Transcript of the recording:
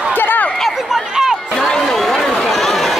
Get out! Everyone out!